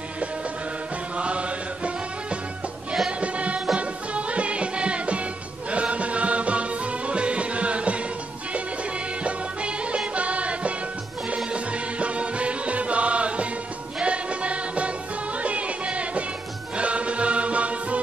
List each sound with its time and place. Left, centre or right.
1.1 s chant: right
3.1 s music: right
9.2 s music: right